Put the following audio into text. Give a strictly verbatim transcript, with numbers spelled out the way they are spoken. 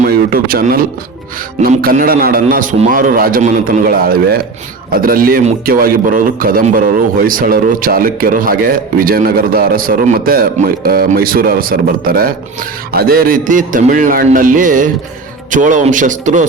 My YouTube channel. ನಮ್ಮ ಕನ್ನಡ ನಾಡನ್ನು ಸುಮಾರು ರಾಜಮನೆತನಗಳು ಆಳಿವೆ. ಅದರಲ್ಲಿ ಮುಖ್ಯವಾಗಿ ಬರೋದು ಕದಂಬರರು, ಹೊಯ್ಸಳರು, ಚಾಲುಕ್ಯರು, ಹಾಗೆ ವಿಜಯನಗರದ ಅರಸರು ಮತ್ತು ಮೈ ಮೈಸೂರು ಅರಸರು ಬರ್ತಾರೆ. ಅದೇ ರೀತಿ ತಮಿಳುನಾಡಿನಲ್ಲಿ ಚೋಳ ವಂಶಸ್ಥರು.